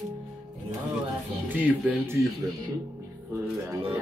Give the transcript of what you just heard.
Thief dem, thief dem.